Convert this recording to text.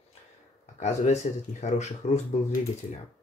Оказывается, этот нехороший хруст был в двигателе.